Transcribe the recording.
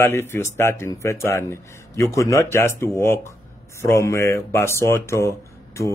If you start in Mfecane, you could not just walk from Basoto to